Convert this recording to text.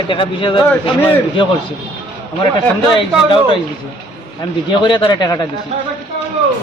টাকা 20,000 দিছে, ভিডিও করছি। আমার একটা সন্দেহ হয়ে গেছে, ডাউট হয়ে গেছে। আমি ভিডিও করে তারা টাকাটা দিছি।